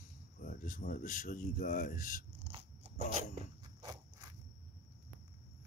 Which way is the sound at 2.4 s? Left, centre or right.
Right.